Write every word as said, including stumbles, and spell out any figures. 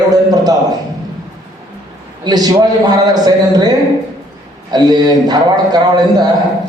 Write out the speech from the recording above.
ಬರ್ತಾವ. ಅಲ್ಲಿ ಶಿವಾಜಿ ಮಹಾರಾಜರ ಸೈನ್ಯನ್ರಿ ಅಲ್ಲಿ ಧಾರವಾಡ ಕರಾವಳಿಯಿಂದ.